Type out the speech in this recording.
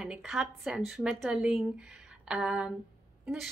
Eine Katze, ein Schmetterling, eine